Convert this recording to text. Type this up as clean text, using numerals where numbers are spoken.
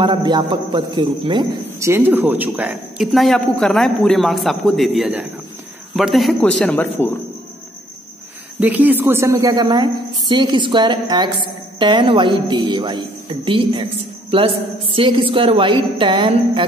हमारा व्यापक पद के रूप में चेंज हो चुका है। इतना ही आपको करना है, पूरे मार्क्स आपको दे दिया जाएगा। बढ़ते हैं क्वेश्चन नंबर 4। देखिए इस क्वेश्चन में क्या करना है, sec square x tan y d x plus sec square y tan